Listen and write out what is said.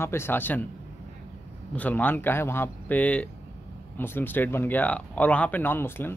पे शासन मुसलमान का है वहाँ पे मुस्लिम स्टेट बन गया और वहाँ पे नॉन मुस्लिम।